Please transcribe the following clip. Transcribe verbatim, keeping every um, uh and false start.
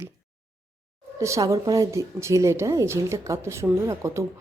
এটা সাগরপাড়ায় ঝিল এটা। এই ঝিলটা কত সুন্দর আর কত।